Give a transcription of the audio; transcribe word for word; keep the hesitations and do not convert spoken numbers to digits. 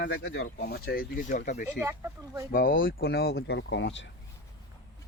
দেখো জল কম আছে, এইদিকে জলটা বেশি, বা ওই কোণেও জল কম আছে।